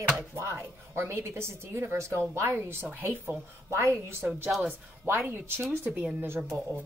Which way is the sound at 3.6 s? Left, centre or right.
Right.